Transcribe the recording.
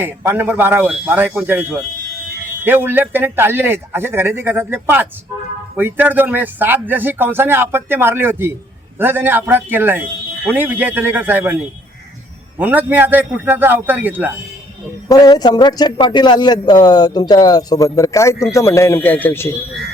पान नंबर 12वर, 1239वर हे उल्लेख त्याने टाळलेले आहेत. असेच खरेदी खतातले 5 व इतर 2 म्हणजे 7. जशी कंसाने अपत्य मारली होती तसं त्याने अपराध केलेला आहे. कोणी? विजय तलेकर साहेबांनी. म्हणूनच मी आता एक कृष्णाचा अवतार घेतला. बरं, हे सम्राट शेठ पाटील आलेले आहेत तुमच्या सोबत. बरं, काय तुमचं म्हणणं आहे नेमकं याच्याविषयी?